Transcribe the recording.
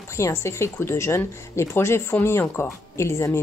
Pris un sacré coup de jeune, les projets fourmillent encore et les